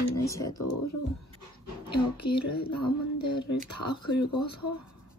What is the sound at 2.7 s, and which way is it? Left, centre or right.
Speech, left.